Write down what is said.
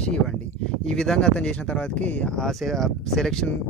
ఇవ్వండి. ఈ విధంగా అతను చేసిన తర్వాతకి ఆ సెలక్షన్.